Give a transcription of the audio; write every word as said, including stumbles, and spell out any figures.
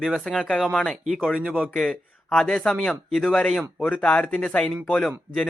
ദിവസങ്ങൾക്കകമാണ് ഈ കൊഴിഞ്ഞുപോക്ക്. അതേസമയം ഇതുവരെയും ഒരു താരത്തിന്റെ സൈനിങ് പോലും ജനു.